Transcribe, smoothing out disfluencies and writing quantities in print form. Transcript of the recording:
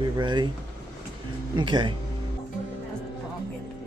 We ready? Okay.